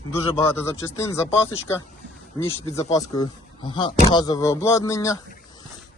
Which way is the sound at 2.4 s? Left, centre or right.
Centre.